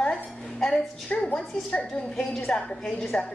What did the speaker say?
And it's true, once you start doing pages after pages after